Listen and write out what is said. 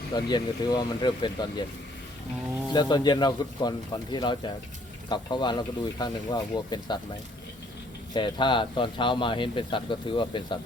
ตอนเย็นก็ถือว่ามันเริ่มเป็นตอนเย็น แล้วตอนเย็นเราก็ก่อนที่เราจะกลับเข้าบ้านเราก็ดูอีกครั้งหนึ่งว่าวัวเป็นสัตว์ไหม แต่ถ้าตอนเช้ามาเห็นเป็นสัตว์ก็ถือว่าเป็นสัตว์